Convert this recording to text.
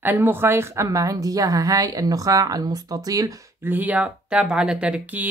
المخيخ. أما عندي إياها هاي النخاع المستطيل اللي هي تابعة لتركيب.